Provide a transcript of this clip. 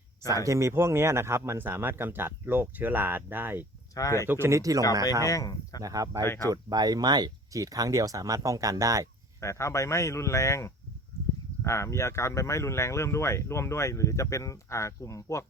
สารเคมีพวกนี้นะครับมันสามารถกำจัดโรคเชื้อราได้ ใช่ เกือบทุกชนิดที่ลงนาข้าว ใบแห้ง นะครับใบ ใช่ครับ จุดใบไหม้ฉีดครั้งเดียวสามารถป้องกันได้ แต่ถ้าใบไหม้รุนแรงมีอาการใบไหม้รุนแรงเริ่มด้วยร่วมด้วย หรือจะเป็นกลุ่มพวก